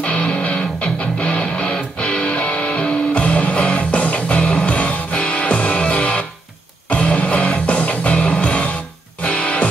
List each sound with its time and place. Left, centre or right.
0.4 s music: left